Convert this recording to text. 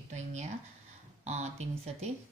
તો અહીંયા તેની સાથે.